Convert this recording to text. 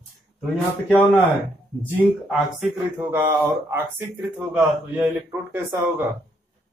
तो यहाँ पे क्या होना है, जिंक ऑक्सीकृत होगा, और ऑक्सीकृत होगा तो यह इलेक्ट्रोड कैसा होगा?